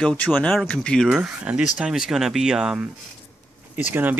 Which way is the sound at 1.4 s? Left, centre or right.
Centre.